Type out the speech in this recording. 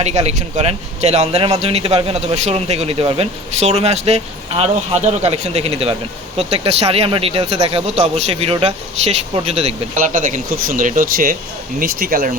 Sari collection করেন, চাইলে অনলাইনের মাধ্যমে নিতে পারবেন অথবা শোরুম থেকেও নিতে পারবেন। শোরুমে আসলে আরও হাজারো কালেকশন দেখে নিতে পারবেন। প্রত্যেকটা শাড়ি আমরা ডিটেলসে দেখাবো, তো অবশ্যই ভিডিওটা শেষ পর্যন্ত দেখবেন। কালারটা দেখেন খুব সুন্দর, এটা হচ্ছে মিষ্টি কালারের।